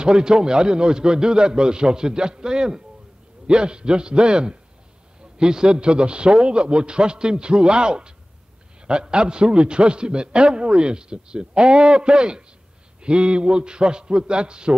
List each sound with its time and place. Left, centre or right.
0.0 s a man's voice: centre